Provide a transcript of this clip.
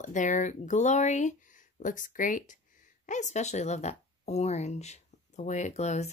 Their glory looks great. I especially love that orange, the way it glows.